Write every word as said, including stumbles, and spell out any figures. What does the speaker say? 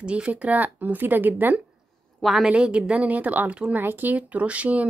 دي فكرة مفيدة جدا وعملية جدا ان هي تبقى على طول معاكي، ترشي.